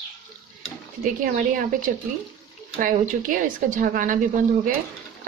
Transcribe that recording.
तो देखिए हमारे यहाँ पे चकली फ्राई हो चुकी है और इसका झाग आना भी बंद हो गया है।